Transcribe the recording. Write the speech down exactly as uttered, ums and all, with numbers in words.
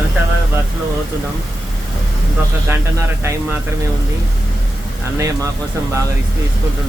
శంషాబాద్ బస్సులో పోతున్నాం. ఇంకొక గంటన్నర టైం మాత్రమే ఉంది. అన్నయ్య మా కోసం బాగా రిస్క్ తీసుకుంటుండు.